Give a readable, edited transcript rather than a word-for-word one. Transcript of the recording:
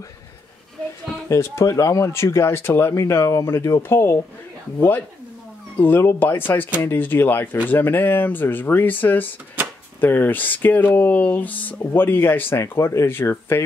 is put, I want you guys to let me know, I'm going to do a poll, what little bite-sized candies do you like? There's M&M's, there's Reese's, there's Skittles. What do you guys think? What is your favorite?